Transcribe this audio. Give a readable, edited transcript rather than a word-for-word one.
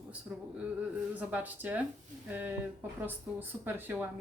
Zobaczcie, po prostu super się łamie.